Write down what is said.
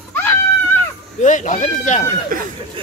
哎，哪个的讲？